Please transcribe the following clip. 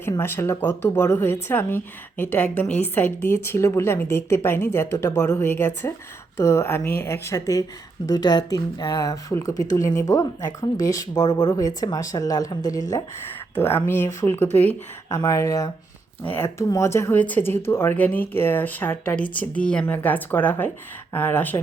দেখেন মাশাআল্লাহ কত বড় হয়েছে। আমি এটা একদম এই সাইড দিয়ে ছিল বলে আমি দেখতে পাইনি যে এতটা বড় হয়ে গেছে। তো আমি একসাথে দুটা তিন ফুলকপি তুলে নেব। এখন বেশ বড় বড় হয়েছে মাশাআল্লাহ, আলহামদুলিল্লাহ। তো আমি ফুলকপি আমার এত মজা হয়েছে, যেহেতু অর্গানিক সার টার দিয়ে আমার গাছ করা হয়, আর রাসায়নিক।